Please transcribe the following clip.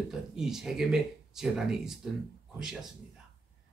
이 세겜의 제단이 있었던 곳이었습니다.